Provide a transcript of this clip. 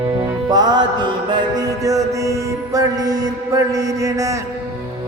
பாதிமதி ஜோதி பளிர் பளிரென.